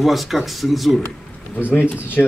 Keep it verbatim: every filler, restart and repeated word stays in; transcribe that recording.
У вас как с цензурой? Вы знаете, сейчас.